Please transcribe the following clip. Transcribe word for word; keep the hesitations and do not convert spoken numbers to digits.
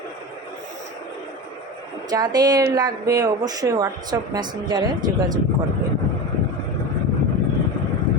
যাদের লাগবে অবশ্যই হোয়াটসঅ্যাপ মেসেঞ্জারে যোগাযোগ করবে।